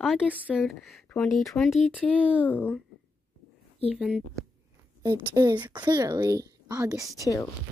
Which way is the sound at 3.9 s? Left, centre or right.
Centre.